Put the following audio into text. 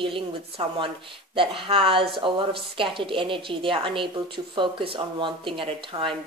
Dealing with someone that has a lot of scattered energy. They are unable to focus on one thing at a time.